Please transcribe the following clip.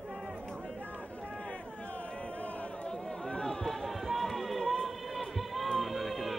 Dovremmo andare a chiedere.